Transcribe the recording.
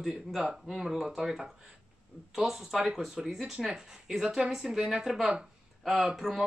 Da, umrla od toga i tako. To su stvari koje su rizične i zato ja mislim da i ne treba.